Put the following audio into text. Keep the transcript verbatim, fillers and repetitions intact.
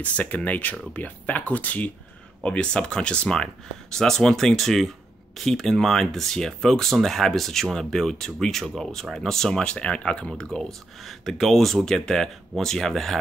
Second nature. It'll be a faculty of your subconscious mind. So that's one thing to keep in mind this year. Focus on the habits that you want to build to reach your goals, right? Not so much the outcome of the goals. The goals will get there once you have the habit.